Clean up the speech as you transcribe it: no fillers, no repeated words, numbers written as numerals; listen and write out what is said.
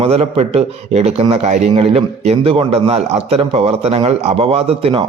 ചുമതലപ്പെട്ട് എടുക്കുന്ന കാര്യങ്ങളിലും. എന്തുകൊണ്ടെന്നാൽ അത്തരം പ്രവർത്തനങ്ങൾ അപവാദത്തിനോ.